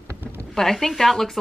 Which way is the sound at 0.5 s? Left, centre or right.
Centre.